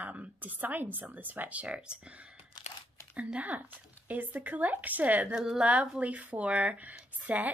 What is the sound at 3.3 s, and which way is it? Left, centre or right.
A woman's voice, right.